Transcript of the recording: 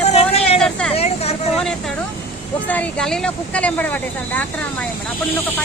Phone ఎత్తాడు sir, phone ఎత్తాడు. ఒకసారి గల్లీలో కుక్కలు ఎంబడి పడ్డాయి సార్, డాక్టర్ అమ్మాయి ఎంబడి. అప్పుడు నేను ఒక